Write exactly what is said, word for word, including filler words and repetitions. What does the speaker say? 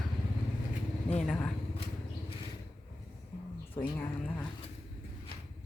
นี่นะคะ อืมสวยงามนะคะ